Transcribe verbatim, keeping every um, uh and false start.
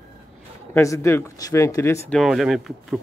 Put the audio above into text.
Mas se tiver interesse, dê uma olhada,